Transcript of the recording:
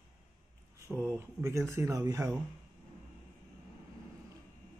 So we can see now we have.